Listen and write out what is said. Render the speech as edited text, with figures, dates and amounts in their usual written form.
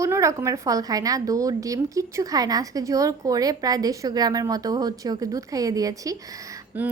কোনো রকমের ফল খায় না, দুধ ডিম কিচ্ছু খায় না। আজকে জোর করে প্রায় 150 গ্রামের মতো হচ্ছে ওকে দুধ খাইয়ে দিয়েছি।